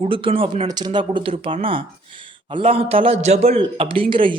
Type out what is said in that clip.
கொடுக்கணும் அப்படின்னு நினச்சிருந்தா கொடுத்துருப்பான்னா, அல்லாஹு தாலா ஜபல் அப்படிங்கிற